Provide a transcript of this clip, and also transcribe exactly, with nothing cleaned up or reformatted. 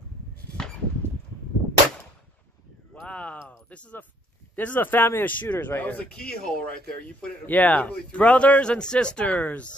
Wow, this is a this is a family of shooters right here. That was a keyhole right there. You put it Yeah, literally through the glass brothers and hole. sisters.